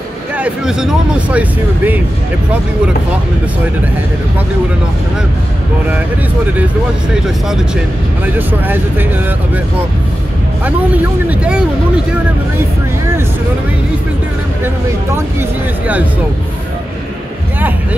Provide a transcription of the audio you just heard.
Yeah, if it was a normal sized human being, it probably would have caught him in the side of the head and it probably would have knocked him out. But it is what it is. There was a stage I saw the chin and I just sort of hesitated a little bit, but I'm only young in the game. I'm only doing MMA for years, you know what I mean? He's been doing MMA donkey's years, he has, so yeah.